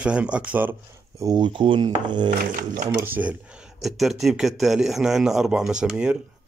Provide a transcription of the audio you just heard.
فهم أكثر ويكون الأمر سهل. الترتيب كالتالي: إحنا عندنا 4 مسامير.